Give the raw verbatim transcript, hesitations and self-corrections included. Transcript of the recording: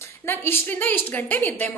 ನಾನು ಇಷ್ಟರಿಂದ ಇಷ್ಟು ಗಂಟೆ ನಿದ್ದೆ.